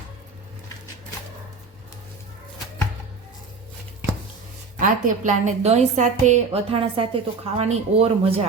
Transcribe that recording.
આ થેપલાને દહીં સાથે, અથાણા સાથે તો ખાવાની ઓર મજા.